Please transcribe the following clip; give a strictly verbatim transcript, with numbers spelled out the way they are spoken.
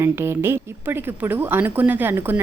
అంటే అండి, ఇప్పటికిప్పుడు అనుకున్నది అనుకున్న.